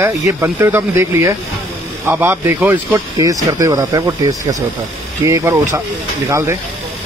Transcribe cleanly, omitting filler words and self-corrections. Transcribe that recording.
ये बनते हुए तो आपने देख लिया है, अब आप देखो इसको टेस्ट करते हुए बताते हैं वो टेस्ट कैसे होता है। ये एक बार उठा निकाल दे।